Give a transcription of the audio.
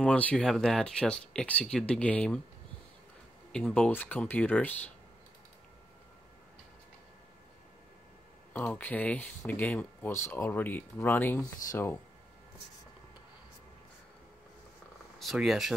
Once you have that, just execute the game in both computers. Okay, the game was already running, so yeah,